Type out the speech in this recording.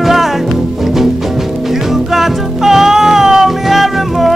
Right. You got to hold me every morning.